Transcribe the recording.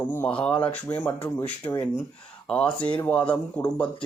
மகாலட்சுமி மற்றும் விஷ்ணுவின் ஆசீர்வாதம் குடும்பத்தில்.